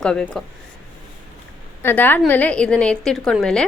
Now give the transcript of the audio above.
ಅದಾದಮೇಲೆ ಇದನ್ನು ಎತ್ತಿಟ್ಕೊಂಡ್ಮೇಲೆ.